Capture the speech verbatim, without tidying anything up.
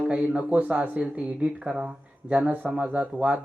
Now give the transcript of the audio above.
काही नकोसं असेल ते एडिट करा. ज्यानं समाजात वाद.